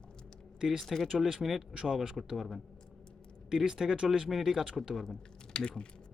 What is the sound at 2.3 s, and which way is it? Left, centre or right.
Speech, centre.